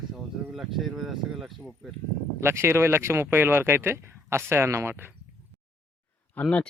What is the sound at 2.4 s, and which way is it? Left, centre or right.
Speech, right.